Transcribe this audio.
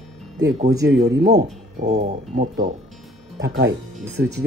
で、50よりももっと高い数値。